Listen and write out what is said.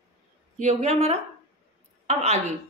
ये हो गया हमारा। अब आगे।